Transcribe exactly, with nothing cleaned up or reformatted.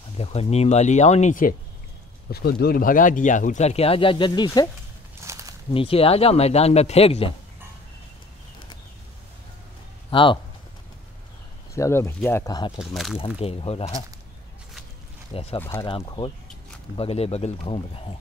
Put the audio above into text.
देखो नीम वाली, आओ नीचे, उसको दूर भगा दिया, उतर के आ जा जल्दी से, नीचे आ जा, मैदान में फेंक दें। आओ चलो भैया, कहाँ तक मरी हम, देर हो रहा। ऐसा हराम खोर बगले बगल घूम रहे हैं।